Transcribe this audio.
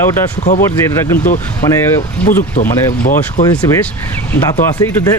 ওটা সুখবর যে এটা কিন্তু মানে উপযুক্ত, মানে বয়স্ক হয়েছে বেশ, দাঁতও আছে। একটু।